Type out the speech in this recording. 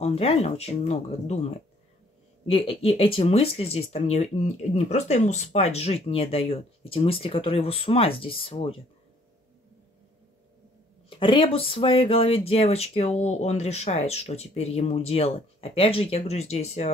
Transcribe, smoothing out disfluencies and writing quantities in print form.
Он реально очень много думает. И эти мысли здесь там не просто ему спать, жить не дает. Эти мысли, которые его с ума здесь сводят. Ребус в своей голове девочки, он решает, что теперь ему делать. Опять же, я говорю, здесь